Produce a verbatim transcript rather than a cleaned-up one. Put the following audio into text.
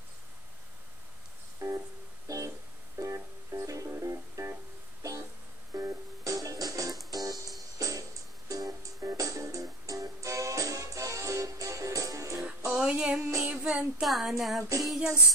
Hoy en mi ventana brilla el